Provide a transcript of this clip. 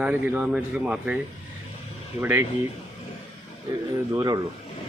4 kilometre മാത്രമേ ഇവിടേക്ക് ദൂരമുള്ളൂ.